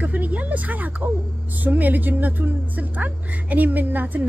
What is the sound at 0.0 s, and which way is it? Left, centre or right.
Speech, right.